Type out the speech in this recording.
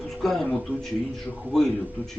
Пускаємо ту чи іншу хвилю, ту чи